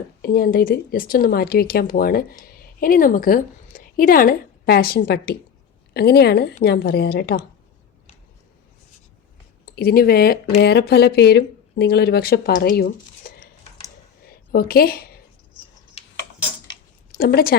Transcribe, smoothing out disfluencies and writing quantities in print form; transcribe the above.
ഞാൻ എന്താ ഇത് ജസ്റ്റ് ഒന്ന് മാറ്റി വയ്ക്കാൻ പോവാണ്. ഇനി നമുക്ക് ഇതാണ് പാഷൻ പട്ടി, അങ്ങനെയാണ് ഞാൻ പറയാറ് കേട്ടോ. ഇതിന് വേറെ പല പേരും നിങ്ങളൊരു പക്ഷെ പറയും. ഓക്കെ, നമ്മുടെ